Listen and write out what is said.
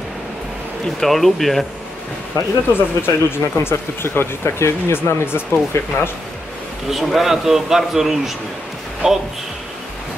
I to lubię. A ile to zazwyczaj ludzi na koncerty przychodzi, takie nieznanych zespołów jak nasz? Proszę pana, to bardzo różnie. Od